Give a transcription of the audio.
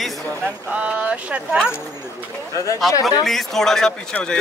श्रद्धा, आप लोग प्लीज थोड़ा सा पीछे हो जाइए।